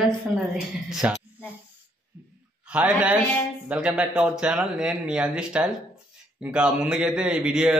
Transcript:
వస్తున్నది. Hi friends, welcome back to our channel. నేను మీ Anji style. ఇంకా ముందుకైతే ఈ వీడియో.